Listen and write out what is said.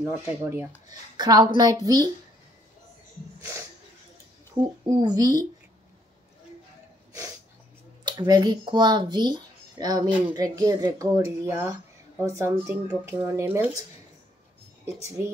Not Regoria. Crowd Knight V. Hu V. Regiqua V. I mean Regoria or something Pokemon name is. It's V.